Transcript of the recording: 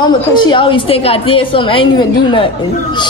Mama, because she always think I did something. I ain't even do nothing.